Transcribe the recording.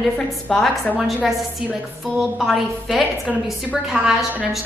Different spot because I wanted you guys to see like full body fit. It's gonna be super cash, and I'm just